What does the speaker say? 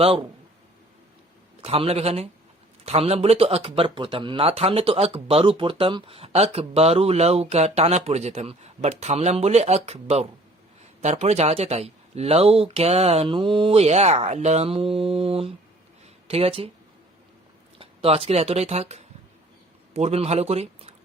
থামলাম এখানে, থামলাম বলে তো আকবর পড়তাম, না থামলে তো আকবারু পড়তাম, আকবারু লাউকা টানা পড়ে যেতাম, বাট থামলাম বলে আকবর। তারপরে যা আছে তাই, লাউ কানু ইয়ালামুন। ঠিক আছে, তো আজকের এতটাই থাক, পড়বেন ভালো করে।